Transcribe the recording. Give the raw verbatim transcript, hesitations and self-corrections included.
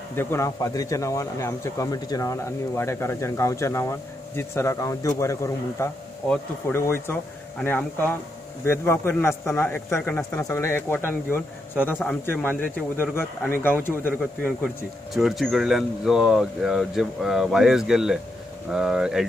देखून हांव फादरीच्या नांवान आनी आमच्या कमिटीच्या नांवान आनी वाडेकाराच्या आनी गांवच्या नांवान जीत सराक हांव देव बरें करूं म्हणटा. हो तूं फुडें वयचो आनी आमकां भेदभाव करिनासतना, एकचार करनासतना सगळे एकवटान घेवन सदांच आमचे मांद्रेची उदरगत आनी गांवची उदरगत तुवें करची. चर्ची कडल्यान जो जे वायर्स गेल्ले एल.